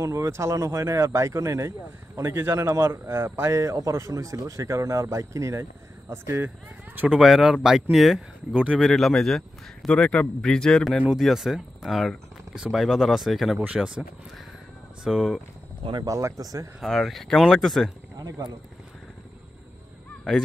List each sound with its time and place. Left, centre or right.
0.0 s a man's voice: right
7.1 s speech: centre
11.1 s speech: centre
15.0 s speech: centre
16.0 s speech: right
16.8 s speech: centre